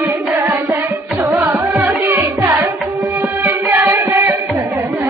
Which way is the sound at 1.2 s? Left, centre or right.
Right.